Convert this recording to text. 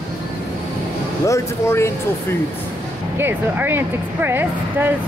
Loads of Oriental foods. Okay, so Orient Express does